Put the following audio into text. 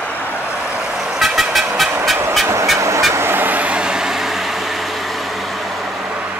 (no speech)